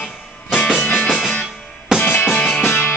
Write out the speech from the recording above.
(no speech)